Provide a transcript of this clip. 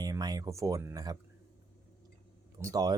ไมโครโฟนนะครับ ผมต่อ